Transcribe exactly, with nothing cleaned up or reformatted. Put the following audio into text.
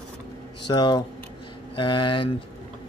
So, and.